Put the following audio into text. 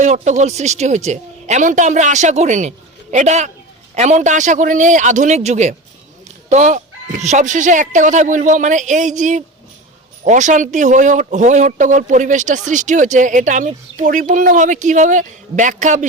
হট্টগোল সৃষ্টি হয়েছে, এমনটা আমরা আশা করিনি, এটা এমনটা আশা করিনি এই আধুনিক যুগে। তো সবশেষে একটা কথাই বলবো, মানে এই যে অশান্তি হই হট্টগোল পরিবেশটা সৃষ্টি হয়েছে, এটা আমি পরিপূর্ণভাবে কিভাবে ব্যাখ্যা।